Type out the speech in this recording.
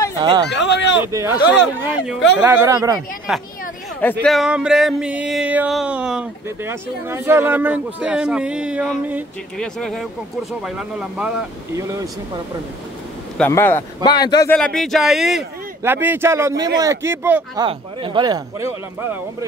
Ah. ¿Cómo, viejo? Desde hace un año. Espera, espera, espera. Este hombre es mío. Desde hace un año solamente mío, mío. Que quería hacer un concurso bailando lambada y yo le doy 100 para premio. Lambada. Va, entonces la bicha ahí, la bicha, los mismos equipos. Ah, en pareja. Por eso, lambada, hombre.